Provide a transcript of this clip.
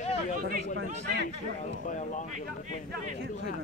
But it's by himself. By a long. Can't play by.